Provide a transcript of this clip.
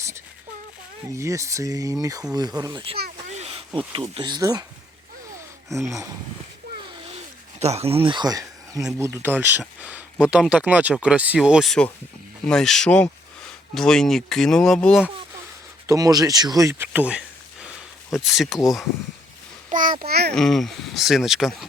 Є, це я її міг вигорнути. От тут десь, да? Ну. Так, ну нехай, не буду далі. Бо там так начав красиво. Ось о, знайшов. Двойник кинула була. То може чого й той. Отсікло. Папа. Синочка.